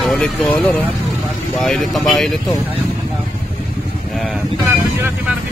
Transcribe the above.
Solid color, oh. Violet na violet to. Yan.